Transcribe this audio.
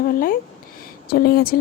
বেলায় চলে গেছিলাম।